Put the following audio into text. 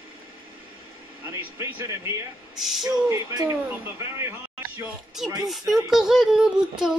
And he's beaten him here. Chuta! Tipo, eu carrego no botão.